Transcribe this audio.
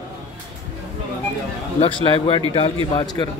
Lux Lifebuoy Dettol की बात कर।